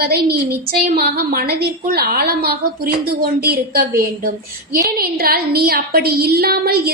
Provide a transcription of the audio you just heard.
நீ நிச்சயமாக மனதிற்குள் ஆழமாக புரிந்து கொண்டு இருக்க வேண்டும். ஏனென்றால் நீ அப்படி இல்லாமல்.